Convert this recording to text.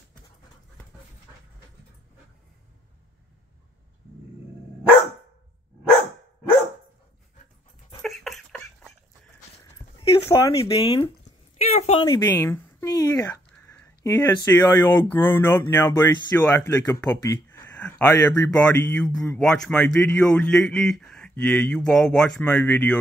You funny bean. You're a funny bean. Yeah. Yeah, see, I all grown up now, but I still act like a puppy. Hi, everybody. You've watched my videos lately? Yeah, you've all watched my videos.